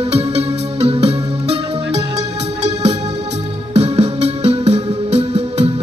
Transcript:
(no speech)